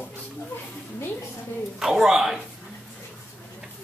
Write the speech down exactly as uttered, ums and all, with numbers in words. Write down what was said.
Me too. All right.